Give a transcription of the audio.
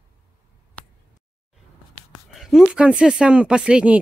Ну, в конце, самый последний